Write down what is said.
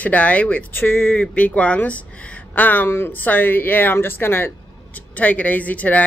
Today with two big ones. So yeah, I'm just gonna take it easy today.